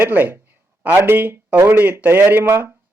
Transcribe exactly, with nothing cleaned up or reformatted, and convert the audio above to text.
એટલે આડી અવળી તૈયારીમાં.